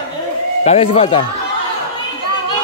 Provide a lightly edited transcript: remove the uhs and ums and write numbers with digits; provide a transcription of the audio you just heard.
Tal vez si falta.